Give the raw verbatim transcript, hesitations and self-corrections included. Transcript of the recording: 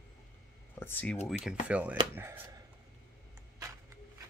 Let's see what we can fill in.